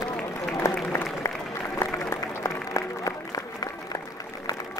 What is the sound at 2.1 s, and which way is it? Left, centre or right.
Applause, left.